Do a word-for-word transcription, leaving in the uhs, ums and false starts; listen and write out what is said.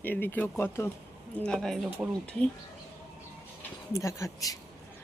এদিকেও কত, দাঁড়া এর ওপর উঠি দেখাচ্ছি।